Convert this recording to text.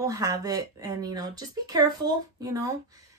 Have it, and, you know, just be careful, you know.